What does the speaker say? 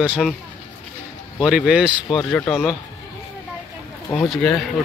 परिवेश पर्यटन पहुंच गए।